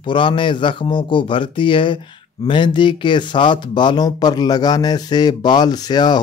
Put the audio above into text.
पुराने ज़ख्मों को भरती है। मेहंदी के साथ बालों पर लगाने से बाल स्याह।